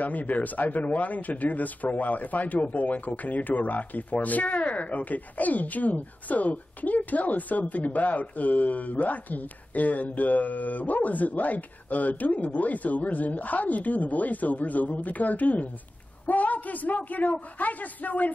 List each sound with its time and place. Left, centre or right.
0.0 s speech: left